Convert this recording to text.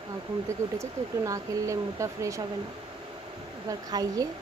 ঘুম থেকে উঠেছে তো একটু না খেললে মুডটা ফ্রেশ হবে না। এবার খাইয়ে।